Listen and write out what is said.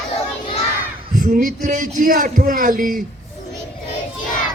सुमित्रेची आठवण आली.